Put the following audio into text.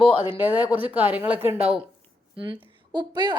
അതിന്റേതായ കുറച്ച് കാര്യങ്ങളൊക്കെ ഉണ്ടാവും. ഉപ്പയും.